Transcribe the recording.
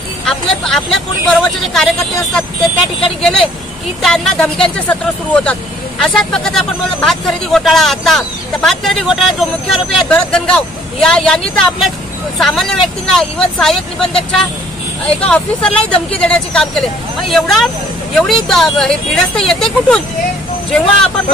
आपल्या आपल्या कोणी बरोबरचे जे कार्यकर्ते असतात ते त्या ठिकाणी गेले की त्यांना धमक्यांचे सत्र सुरू होतात. अशाच प्रकारचे आपण बोललो भात खरेदी घोटाळा. आता त्या भात खरेदी घोटाळा जो मुख्य आरोपी आहे भरत गणगाव यांनी तर आपल्या सामान्य व्यक्तींना, इव्हन सहाय्यक निबंधकच्या एका ऑफिसरलाही धमकी देण्याचे काम केले. मग एवढी भिडस्त येते कुठून? जेव्हा आपण